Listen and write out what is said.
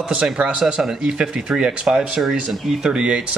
The same process on an E53 X5 series and E38